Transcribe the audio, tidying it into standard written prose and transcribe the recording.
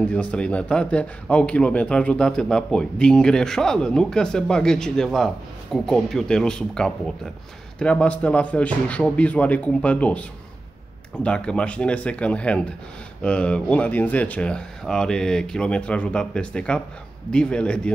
Din străinătate au kilometrajul dat înapoi. Din greșeală, nu că se bagă cineva cu computerul sub capotă. Treaba asta la fel și în showbiz, oarecum pe dos. Dacă mașinile second hand, una din 10 are kilometrajul dat peste cap, divele din